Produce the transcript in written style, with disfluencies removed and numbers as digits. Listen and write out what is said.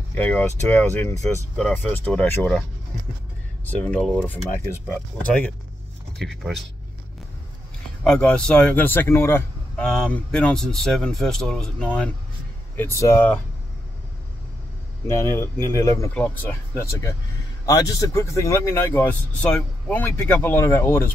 Yeah, guys, 2 hours in, got our first DoorDash order. $7 order for Macca's, but we'll take it. I'll keep you posted. All right, guys, so I've got a second order. Been on since 7. First order was at 9. It's now nearly 11 o'clock, so that's okay. Just a quick thing, let me know, guys. So when we pick up a lot of our orders,